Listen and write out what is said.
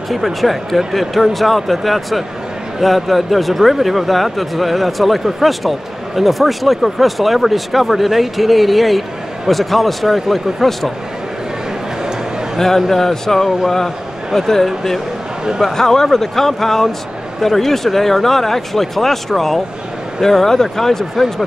Keep in check. It turns out that there's a derivative of that that's a liquid crystal. And the first liquid crystal ever discovered in 1888 was a cholesteric liquid crystal. And but however, the compounds that are used today are not actually cholesterol. There are other kinds of things, but